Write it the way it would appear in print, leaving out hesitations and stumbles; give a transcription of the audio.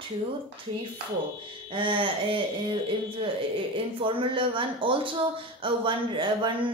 2, 3, 4. In Formula 1 also one.